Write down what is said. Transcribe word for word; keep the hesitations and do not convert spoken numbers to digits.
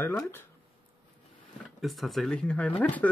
Highlight. Ist tatsächlich ein Highlight.